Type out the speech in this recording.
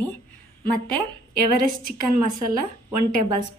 ಮತ್ತು Everest chicken masala 1 table.